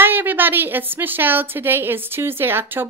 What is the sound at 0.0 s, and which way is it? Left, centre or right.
A woman's voice, right.